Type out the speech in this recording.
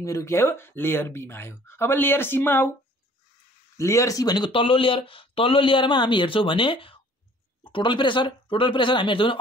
तिमीहरू के आयो? लेयर बीमा आयो। अब लेयर सीमा आऊ। लेयर सी भनेको तल्लो लेयर। तल्लो लेयरमा हामी हेर्छौँ भने टोटल प्रेसर हामी हेर्छौँ भने।